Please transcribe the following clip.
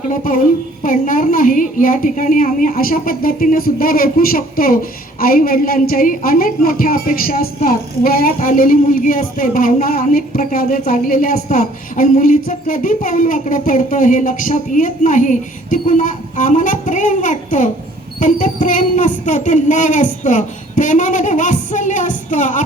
पाऊल पडणार नाही. या ठिकाणी आम्ही अशा पद्धतीने सुद्धा रोखू शकतो. आई वडिलांच्याही अनेक मोठ्या अपेक्षा असतात. वयात आलेली मुलगी असते, भावना अनेक प्रकारे जागलेल्या असतात आणि मुलीचं कधी पाऊल वाकडं पडतं हे लक्षात येत नाही. ती कुणा आम्हाला प्रेम वाटतं, पण ते प्रेम नसतं, ते लव असतं. प्रेमामध्ये वात्सल्य असतं.